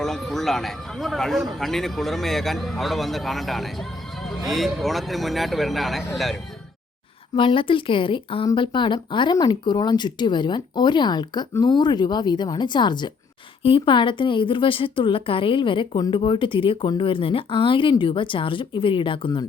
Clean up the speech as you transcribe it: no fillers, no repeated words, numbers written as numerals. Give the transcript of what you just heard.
ഫുള്ളാണ്. കണ്ണിന് കുളിർമയേകാൻ അവിടെ വന്ന് കാണേണ്ടതാണ്. ഈ ഓണത്തിന് മുന്നാട്ട് വരേണ്ടതാണ് എല്ലാവരും. വള്ളത്തിൽ കയറി ആമ്പൽപ്പാടം അരമണിക്കൂറോളം ചുറ്റി വരുവാൻ ഒരാൾക്ക് 100 രൂപ വീതമാണ് ചാർജ്. ഈ പാടത്തിന് എതിർവശത്തുള്ള കരയിൽ വരെ കൊണ്ടുപോയിട്ട് തിരികെ കൊണ്ടുവരുന്നതിന് 1000 രൂപ ചാർജും ഇവർ ഈടാക്കുന്നുണ്ട്.